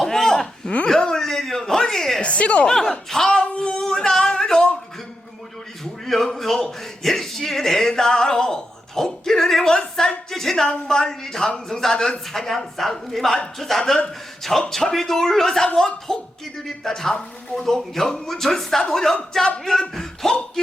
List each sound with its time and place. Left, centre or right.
0.0 s a sound: centre
0.9 s speech: centre
1.2 s a sound: centre
2.2 s a woman's voice: left
2.6 s speech: centre
3.2 s child singing: left
3.8 s music: centre
5.8 s a sound: centre
9.9 s music: centre
10.7 s speech: centre